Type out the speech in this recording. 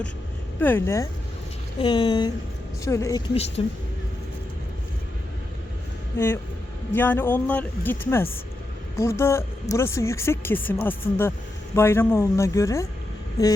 Böyle şöyle ekmiştim. Yani onlar gitmez. Burada burası yüksek kesim aslında Bayramoğlu'na göre.